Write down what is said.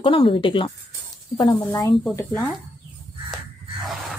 நம்ம விட்டுக்கலாம். இப்போ நம்ம லைன் போட்டுக்கலாம்.